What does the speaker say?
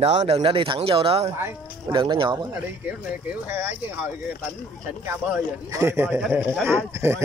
Đó, đường đó đi thẳng vô đó. Đường đó nhỏ quá. Là đi kiểu này kiểu ấy chứ hồi tỉnh xỉn ca bơi rồi. Bơi.